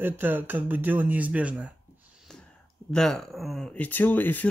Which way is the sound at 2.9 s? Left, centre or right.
Centre.